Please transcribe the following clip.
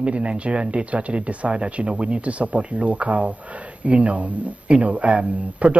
Made in Nigerian Day to actually decide that, we need to support local, production.